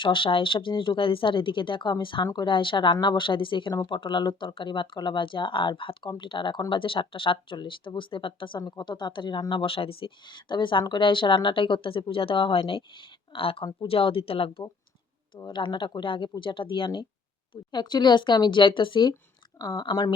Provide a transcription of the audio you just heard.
শসা এসব জিনিস ঢুকাই দিছে। আর এদিকে দেখো আমি স্নান করে আইসা রান্না বসাই দিছি। এখানে আমার পটল আলুর তরকারি, ভাত কলা ভাজা আর ভাত কমপ্লিট। আর এখন বাজে 7:47। তো বুঝতে পারতাছো আমি কত তাড়াতাড়ি রান্না বসাই দিছি। তবে স্নান করে আইসা রান্নাটাই করতেছি, পূজা দেওয়া হয় নাই, এখন পূজাও দিতে লাগবো। তো রান্নাটা করে আগে পূজাটা দিয়া নেই। অ্যাকচুয়ালি আজকে আমি যাইতেছি আমার।